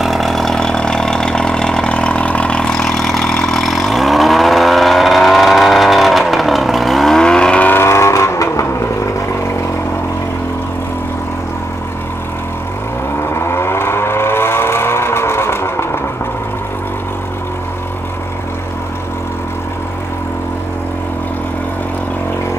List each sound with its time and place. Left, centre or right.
0.0 s vehicle: centre
7.8 s vehicle: left
13.2 s vehicle: left